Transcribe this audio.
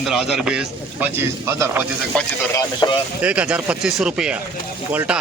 15, 1020, 25, 1025, 25 रामेश्वर. 1025 रुपया गोल्टा.